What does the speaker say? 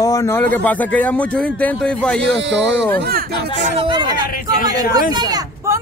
No, lo que pasa es que ya muchos intentos y fallidos todos. Vergüenza.